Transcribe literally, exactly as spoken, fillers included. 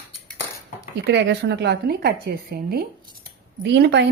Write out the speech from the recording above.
ఇక్కడ ఎగస్ట్రా ఉన్న క్లాత్ని కట్ చేసేయండి. దీనిపైన.